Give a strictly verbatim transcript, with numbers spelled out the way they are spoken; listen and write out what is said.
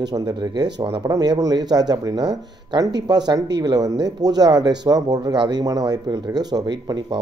News வந்துட்டு இருக்கு. So அந்த படம் ஏப்ரல் ரிலீஸ் ஆச்சு அப்படின்னா கண்டிப்பாக சன் டிவியில் வந்து பூஜா ஹாலிடேஸ் தான் போடுறதுக்கு அதிகமான வாய்ப்புகள் இருக்குது. ஸோ வெயிட் பண்ணி பார்ப்போம்.